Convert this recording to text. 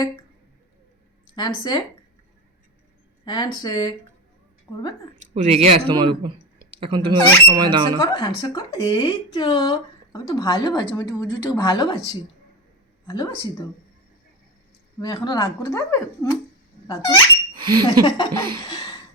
Handshake, handshake করবে না? ও রেগে আছে তোমার উপর এখন, তুমি ওকে সময় দাও না। হ্যান্ডশেক করো, হ্যান্ডশেক করো। এই তো, আমি তো ভালোবাসি, আমি তো উজুটাকে ভালোবাসি, ভালোবাসি তো। তুমি এখনো রাগ করে থাকবে? রাগ করে।